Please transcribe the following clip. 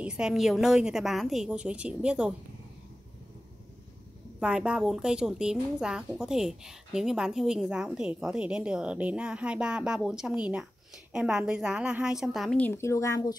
Xem nhiều nơi người ta bán thì cô chú anh chị cũng biết rồi. Vài 3-4 cây chồn tím giá cũng có thể, nếu như bán theo hình giá cũng có thể lên được đến 2 3 3 400 nghìn ạ. Em bán với giá là 280.000 1 kg cô chú.